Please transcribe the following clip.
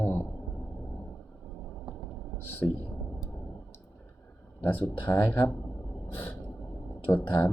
อ 4 และสุดท้ายครับ โจทย์ถาม